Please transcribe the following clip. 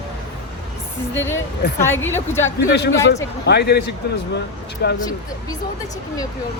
Sizleri saygıyla kucaklıyorum Bir de şunu sor. gerçekten. Ayder'e çıktınız mı? Çıkardınız. Çıktı. Biz orada çekim yapıyoruz.